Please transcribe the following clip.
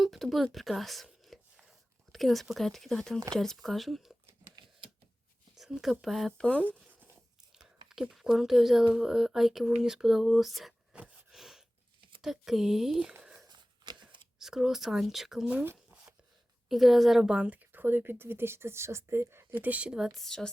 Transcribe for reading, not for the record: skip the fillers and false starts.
То будуть прикраси. Такі у нас пакетики, давайте вам по черзі покажу. Свинка Пепа. Такий попкорн то я взяла в Айки, мені сподобалося. Такий. З круасанчиками. І зараз бантики. Підходить під 2026, 2026.